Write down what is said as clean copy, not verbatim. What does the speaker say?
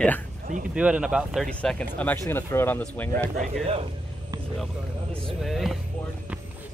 Yeah. So you can do it in about 30 seconds. I'm actually gonna throw it on this wing rack right here. So I'm gonna go this way.